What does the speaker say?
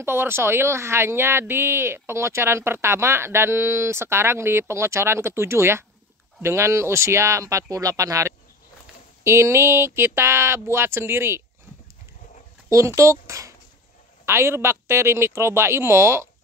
Power Soil hanya di pengocoran pertama dan sekarang di pengocoran ketujuh ya, dengan usia 48 hari. Ini kita buat sendiri. Untuk air bakteri mikroba IMO.